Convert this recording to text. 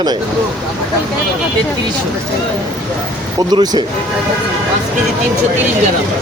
নাই। 3300। কত দূর হয়েছে? 5 কেজি 330 গ্রাম।